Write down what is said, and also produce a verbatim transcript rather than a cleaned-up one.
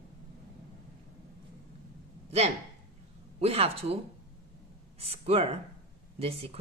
Then we have to square this equation.